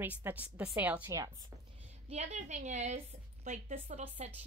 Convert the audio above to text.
The sale chance. The other thing is, like this little set.